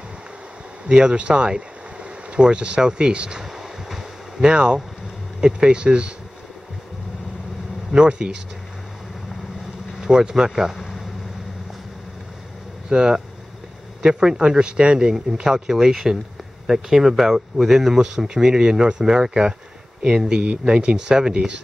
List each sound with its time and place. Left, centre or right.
0.8 s speech: right
3.5 s a sound: centre
5.4 s speech: right
7.9 s speech: right
10.0 s speech: centre
10.8 s a sound: centre
12.9 s speech: centre